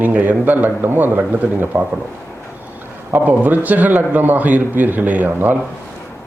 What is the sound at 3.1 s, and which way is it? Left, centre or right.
Speech, right.